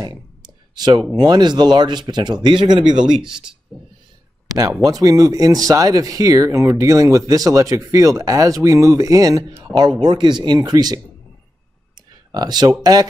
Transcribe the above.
So 1 is the largest potential. These are going to be the least. Now, once we move inside of here and we're dealing with this electric field, as we move in, our work is increasing. So X